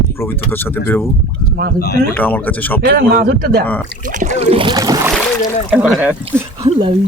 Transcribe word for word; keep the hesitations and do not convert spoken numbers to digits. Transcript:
পবিত্রতার সাথে বেরোবো, ওটা আমার কাছে সবচেয়ে বড় আহ,